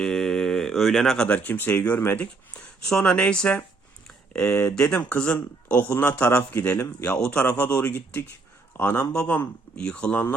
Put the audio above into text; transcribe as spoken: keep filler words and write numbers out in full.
Öğlene kadar kimseyi görmedik. Sonra neyse e, dedim kızın okuluna taraf gidelim. Ya o tarafa doğru gittik. Anam babam yıkılanlar.